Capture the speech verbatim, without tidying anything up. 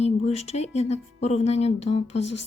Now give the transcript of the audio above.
Błyszczy, jednak w porównaniu do pozostałych.